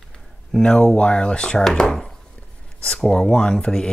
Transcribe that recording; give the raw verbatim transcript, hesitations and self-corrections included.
No wireless charging. Score one for the